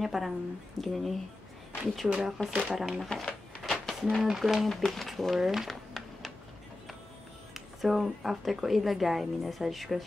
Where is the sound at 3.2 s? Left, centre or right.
Centre.